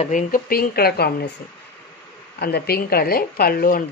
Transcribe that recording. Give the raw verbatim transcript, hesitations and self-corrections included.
க்ரீனுக்கு pink colour combination. அந்த pink கலர்லேயே பல்லு அண்ட்.